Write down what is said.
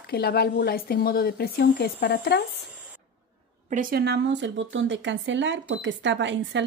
Que la válvula esté en modo de presión, que es para atrás. Presionamos el botón de cancelar porque estaba en